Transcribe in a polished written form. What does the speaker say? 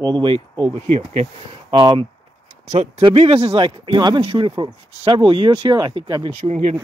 All the way over here, okay? So Tibebis is like, you know, I've been shooting for several years here. I think I've been shooting here